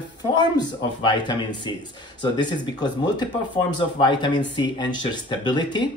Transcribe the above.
Forms of vitamin C. So this is because multiple forms of vitamin C ensure stability.